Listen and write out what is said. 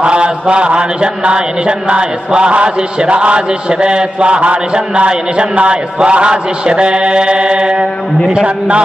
स्वाहा निषन्नाय निषन्नाय स्वाहा शिष्यत आशिष्यते स्वाहा निषन्नाय निषन्नाय स्वाहा शिष्यते। निषन्नाय।